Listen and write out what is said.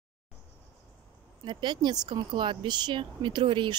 На Пятницком кладбище, метро.